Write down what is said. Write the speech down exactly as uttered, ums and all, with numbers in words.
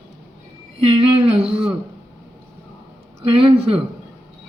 येणार नव्हतो, परंतु.